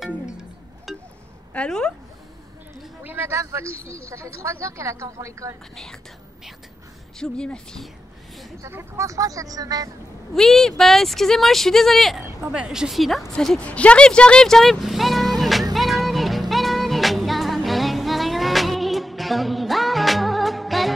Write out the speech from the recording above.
Allô? Oui madame, votre fille, ça fait 3 heures qu'elle attend devant l'école. Ah merde, merde, j'ai oublié ma fille. Ça fait 3 fois cette semaine. Oui, bah excusez-moi, je suis désolée. Bon bah je file, hein. Salut. J'arrive, j'arrive, j'arrive.